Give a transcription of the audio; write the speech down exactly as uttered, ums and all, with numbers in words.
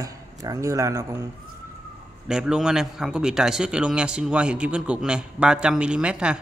Gần như là nó còn đẹp luôn anh em, không có bị trầy xước luôn nha. Xin qua hiệu kim cánh cụt nè, ba trăm mi li mét ha.